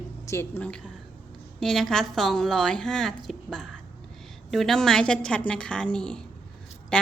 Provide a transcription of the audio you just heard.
7มั้งคะ นี่นะคะ250 บาท ดูน้ำไม้ชัดๆนะคะนี่